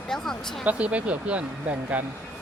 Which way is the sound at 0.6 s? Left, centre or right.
Centre.